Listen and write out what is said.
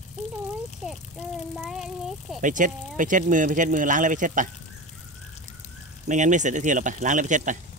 ยังไม่เสร็จเลยไม้อันนี้เสร็จ ไปเช็ด แล้ว ไปเช็ดมือไปเช็ดมือล้างแล้วไปเช็ดไป ไม่งั้นไม่เสร็จสักทีหรอกไปล้างแล้วไปเช็ดไป